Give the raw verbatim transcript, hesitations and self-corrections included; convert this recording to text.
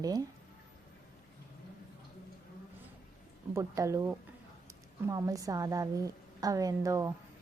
బుట్టలు, మామూలు సాదావి, అవేందో.